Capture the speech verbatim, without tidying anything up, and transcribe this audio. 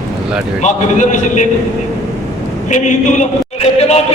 మాకు రిజర్వేషన్ లేదు. మేము హిందువులం. ఎకనామిక్.